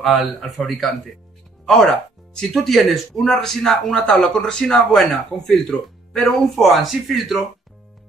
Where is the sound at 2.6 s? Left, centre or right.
Centre.